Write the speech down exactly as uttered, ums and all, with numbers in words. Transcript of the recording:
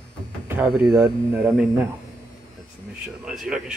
cavity that, that I'm in now. Let's, let me show, let me see if I can show.